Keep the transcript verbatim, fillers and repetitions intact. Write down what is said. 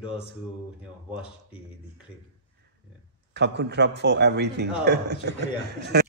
Those who you know watch the the clip. Yeah. ขอบคุณครับ for everything. Oh, shukriya.